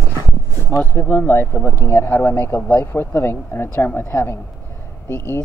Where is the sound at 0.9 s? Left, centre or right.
Left.